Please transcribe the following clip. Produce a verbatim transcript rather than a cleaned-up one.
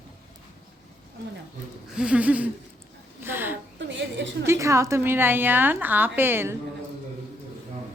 কি খাও তুমি রায়ান? আপেল।